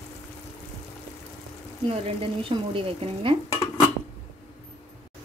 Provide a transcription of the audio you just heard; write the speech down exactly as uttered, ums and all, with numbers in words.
இன்னும் ரெண்டு நிமிஷம் மூடி வைக்கணுங்க.